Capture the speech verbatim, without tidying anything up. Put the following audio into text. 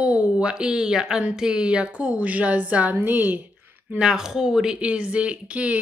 Wa iya antiya kuja zani. Nahuri iziki.